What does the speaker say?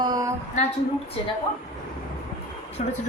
না, চুল উঠছে দেখো, ছোট ছোট।